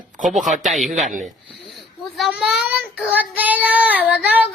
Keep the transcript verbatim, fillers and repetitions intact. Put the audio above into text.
เขาบ่เข้าใจคือกันนี่ กูสมองมันเกิดได้เลยว่าเจ้า